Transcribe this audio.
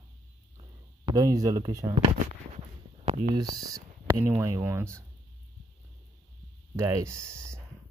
Don't use the location, use anyone you want, guys.